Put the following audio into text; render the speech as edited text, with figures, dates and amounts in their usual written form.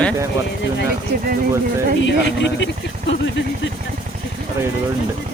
Work ചെയ്യുന്ന ഇതുപോലത്തെ ഇറങ്ങുന്ന റൈഡുകളുണ്ട്.